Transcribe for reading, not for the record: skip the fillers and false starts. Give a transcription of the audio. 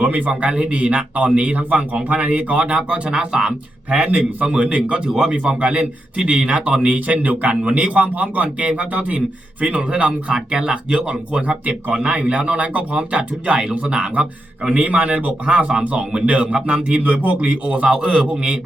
ว่ามีฟอร์มการเล่นที่ดีนะตอนนี้ทั้งฝั่งของพานาธิกอสนะครับก็ชนะ 3 แพ้ 1 เสมอ 1 ก็ถือว่ามีฟอร์มการเล่นที่ดีนะตอนนี้เช่นเดียวกัน วันนี้ความพร้อมก่อนเกมครับเจ้าถิ่นฟีโนรอตเทอร์ดัมขาดแกนหลักเยอะพอสมควรครับเจ็บก่อนหน้าอยู่แล้วนอกนั้นก็พร้อมจัดชุดใหญ่ลงสนามครับวันนี้มาในระบบ 5-3-2 เหมือนเดิมครับนำทีมโดยพวกลีโอซาวเออร์พวกนี้